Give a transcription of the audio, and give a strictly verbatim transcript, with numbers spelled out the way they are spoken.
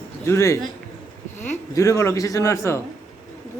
জুড়ে হ্যাঁ। জুড়ে বলো, কিসের জন্য আসছো?